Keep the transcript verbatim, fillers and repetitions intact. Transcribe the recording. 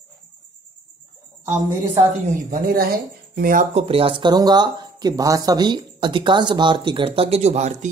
आप मेरे साथ यूं ही बने रहें। मैं आपको प्रयास करूंगा कि सभी अधिकांश भारतीय गणतंत्र जो भारतीय।